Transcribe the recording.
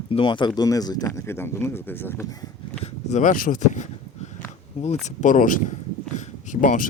Думав, так донизу йти, не підемо донизу, десь зараз будемо завершувати. Вулиця порожня. Хіба що